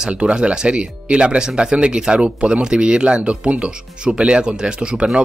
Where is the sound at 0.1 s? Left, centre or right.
Right.